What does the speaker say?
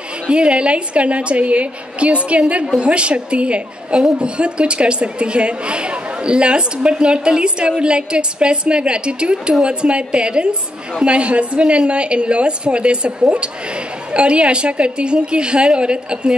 ये रियलाइज़ करना चाहिए कि उसके अंदर बहुत शक्ति है और वो बहुत कुछ कर सकती है। Last but not the least, I would like to express my gratitude towards my parents, my husband and my in-laws for their support. और ये आशा करती हूँ कि हर औरत अपने